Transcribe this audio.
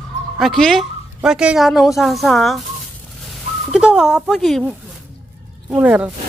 Agi, pakai nganu sasa. Iki to apa iki? Munir.